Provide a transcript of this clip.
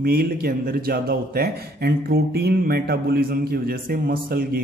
Mail के अंदर ज्यादा होता है and protein metabolism की वजह से मसल गेन।